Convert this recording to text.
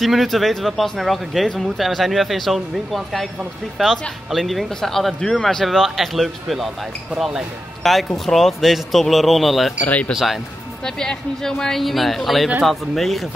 10 minuten weten we pas naar welke gate we moeten. En we zijn nu even in zo'n winkel aan het kijken van het vliegveld. Ja. Alleen die winkels zijn altijd duur, maar ze hebben wel echt leuke spullen altijd. Vooral lekker. Kijk hoe groot deze Toblerone repen zijn. Dat heb je echt niet zomaar in je winkel. Nee, alleen je betaalt